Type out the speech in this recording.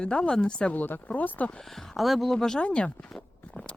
Не все було так просто, але було бажання.